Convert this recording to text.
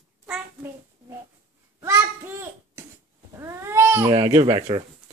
Yeah, give it back to her.